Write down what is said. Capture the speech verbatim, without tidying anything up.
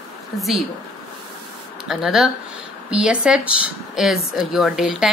zero. Another P S H is your delta.